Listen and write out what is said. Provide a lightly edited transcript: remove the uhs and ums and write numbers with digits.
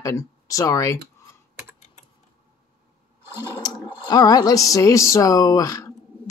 Sorry. Alright, let's see. So,